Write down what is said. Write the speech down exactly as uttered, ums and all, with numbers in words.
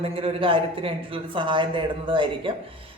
എന്തെങ്കിലും ഒരു കാര്യത്തിന് വേണ്ടിയിട്ടുള്ളൊരു സഹായം തേടുന്നതായിരിക്കും.